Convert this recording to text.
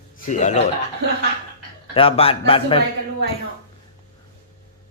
ซื้อเอาโลด แต่ว่าบาด สวยก็รวยเนาะ